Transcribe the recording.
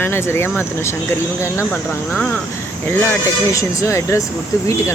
Manager ஏமாத்தின Shankar இவங்க என்ன பண்ணுறாங்கன்னா, எல்லா டெக்னீஷியன்ஸும் அட்ரஸ் கொடுத்து வீட்டுக்கு.